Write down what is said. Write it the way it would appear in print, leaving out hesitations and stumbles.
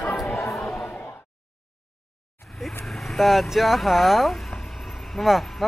大家好，妈妈。